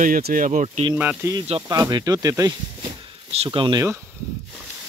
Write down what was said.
यो चाहिँ अब टिनमाथि जता भेट्यो त्यतै सुकाउने हो।